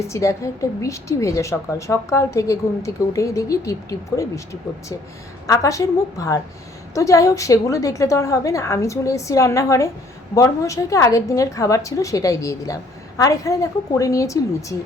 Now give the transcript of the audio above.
এসেছি দেখো একটা বৃষ্টি ভেজা সকাল। সকাল থেকে ঘুম থেকে উঠেই দেখি টিপ টিপ করে বৃষ্টি পড়ছে, আকাশের মুখ ভার। তো যাই হোক, সেগুলো দেখলে তো আর হবে না, আমি চলে এসেছি রান্নাঘরে। বরমহাশয়কে আগের দিনের খাবার ছিল সেটাই দিয়ে দিলাম। আর এখানে দেখো করে নিয়েছি লুচি।